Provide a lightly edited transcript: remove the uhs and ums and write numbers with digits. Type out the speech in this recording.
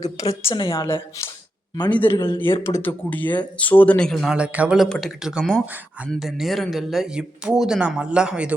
பிரச்சனையால், மனிதர்கள் ஏற்படுத்தக்கூடிய சோதனைகள்னால கவலைப்பட்டுக்கிட்டு இருக்கோமோ, அந்த நேரங்களில் எப்போது நாம் அல்லாஹ் இதை.